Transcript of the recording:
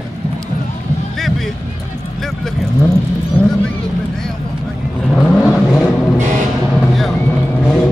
Little bit. Little bit, look here. Little bit, damn. Yeah.